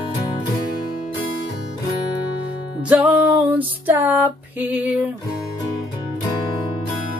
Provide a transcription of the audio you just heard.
Don't stop here.